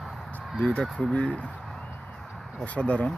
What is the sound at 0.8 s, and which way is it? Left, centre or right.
Speech, centre.